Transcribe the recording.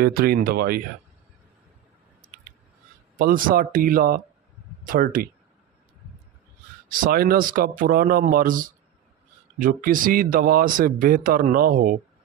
बेहतरीन दवाई है। पल्साटीला 30, साइनस का पुराना मर्ज़ जो किसी दवा से बेहतर ना हो।